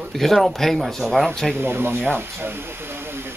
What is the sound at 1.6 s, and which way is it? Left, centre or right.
Speech, right.